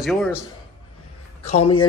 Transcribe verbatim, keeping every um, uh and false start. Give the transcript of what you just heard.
Yours. Call me.